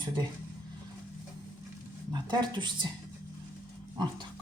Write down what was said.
Сюди на тертушці. Отак.